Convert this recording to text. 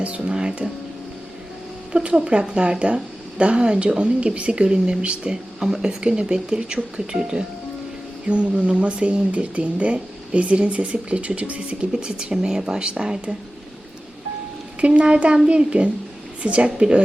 Sunardı. Bu topraklarda daha önce onun gibisi görülmemişti ama öfke nöbetleri çok kötüydü. Yumruğunu masaya indirdiğinde vezirin sesi bile çocuk sesi gibi titremeye başlardı. Günlerden bir gün sıcak bir